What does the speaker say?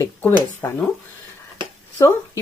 ఎక్కువ వేస్తాను. సో.